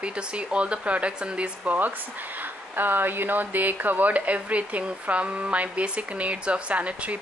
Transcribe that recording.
To see all the products in this box. You know, they covered everything from my basic needs of sanitary.